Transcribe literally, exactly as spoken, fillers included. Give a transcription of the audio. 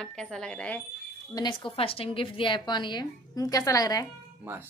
कैसा लग रहा है? मैंने इसको first time gift दिया है फ़ोन, ये कैसा लग रहा है? मस्त।